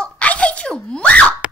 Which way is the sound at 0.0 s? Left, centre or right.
Centre.